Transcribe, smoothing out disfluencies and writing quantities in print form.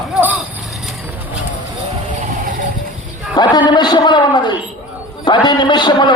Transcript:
10 నిమిషములు ఉన్నది. 10 నిమిషములు.